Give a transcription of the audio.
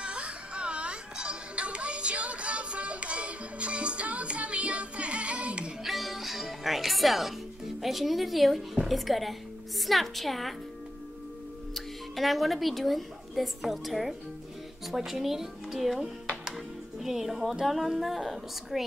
Alright, so what you need to do is go to Snapchat, and I'm going to be doing this filter. So what you need to do, you need to hold down on the screen.